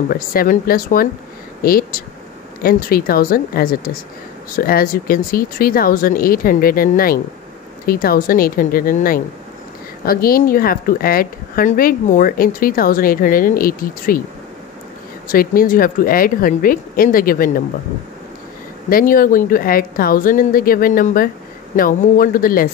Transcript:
7 plus 1, 8, and 3000 as it is. So as you can see, 3809, 3809. Again you have to add 100 more in 3883. So it means you have to add 100 in the given number. Then you are going to add 1000 in the given number. Now move on to the less.